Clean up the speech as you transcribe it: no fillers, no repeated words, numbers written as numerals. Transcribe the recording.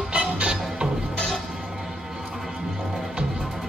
(no speech)